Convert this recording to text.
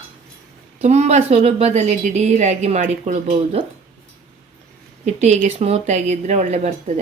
ತುಂಬ ಸುಲಭದಲ್ಲಿ ದಿಢೀರಾಗಿ ಮಾಡಿಕೊಳ್ಬಹುದು. ಹಿಟ್ಟು ಹೀಗೆ ಸ್ಮೂತಾಗಿದ್ದರೆ ಒಳ್ಳೆ ಬರ್ತದೆ.